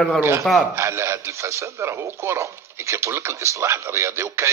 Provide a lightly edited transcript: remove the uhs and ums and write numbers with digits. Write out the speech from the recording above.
Retard. على هذا الفساد راهو au courant، كيقول لك الإصلاح الرياضي وكاين.